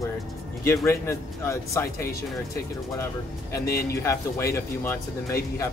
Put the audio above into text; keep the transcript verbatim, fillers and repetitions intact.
Where you get written a, a citation or a ticket or whatever, and then you have to wait a few months, and then maybe you have